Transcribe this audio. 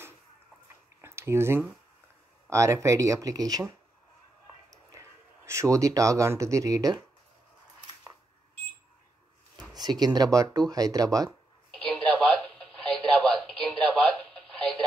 Using RFID application, show the tag onto the reader. Secunderabad to Hyderabad. Secunderabad, Hyderabad, Secunderabad, Hyderabad.